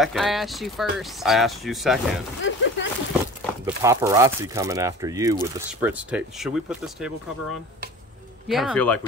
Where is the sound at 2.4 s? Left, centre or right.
Left.